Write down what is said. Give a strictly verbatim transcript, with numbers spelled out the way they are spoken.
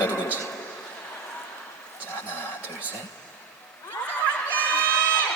누군지. 자, 하나, 둘, 셋.